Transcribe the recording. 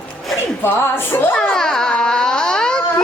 বাস।